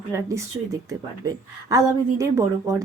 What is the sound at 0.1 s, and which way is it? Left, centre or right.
A woman's voice, centre.